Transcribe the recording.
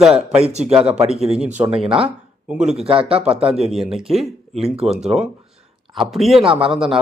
பயிற்சிக்காக படிக்கிறீங்கன்னு சொன்னீங்கன்னா உங்களுக்கு கரெக்டாக 10ஆம் தேதி அன்னைக்கு லிங்க் வந்துடும். அப்படியே நான் மறந்த.